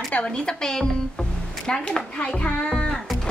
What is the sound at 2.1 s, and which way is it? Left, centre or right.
Hands, left.